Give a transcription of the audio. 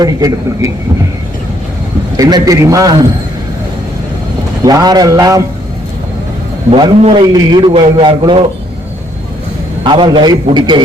நடவடிக்கை எடுத்திருக்கு. என்ன தெரியுமா? யாரெல்லாம் வன்முறையில் ஈடுபடுகிறார்களோ அவர்களை பிடிக்க.